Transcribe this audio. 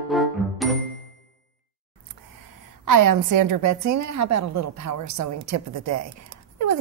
Hi, I'm Sandra Betzina. How about a little power sewing tip of the day? Whether